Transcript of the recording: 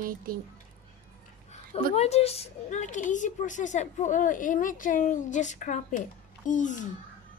I think. But why just like an easy process? I put an image and just crop it. Easy.